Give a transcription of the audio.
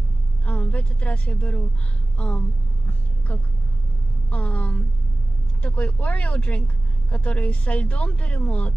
В этот раз я беру как такой Oreo drink, который со льдом перемолот.